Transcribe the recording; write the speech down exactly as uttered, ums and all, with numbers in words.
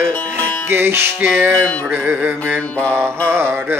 Geçti ömrümün baharı.